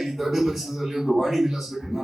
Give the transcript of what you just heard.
ಈ ದರ್ಬೆ ಪರಿಸರದಲ್ಲಿ ಒಂದು ವಾಣಿ ವಿಲಾಸ್ ಬಿಟ್ಟರೆ.